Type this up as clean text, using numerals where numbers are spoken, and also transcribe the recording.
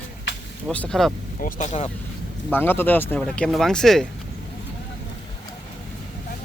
অবস্থা খারাপ। অবস্থা খারাপ। ভাঙ্গা তো দেওয়া না, এবারে কেমনে ভাঙছে?